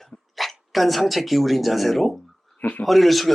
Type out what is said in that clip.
약간 상체 기울인 자세로 허리를 숙여.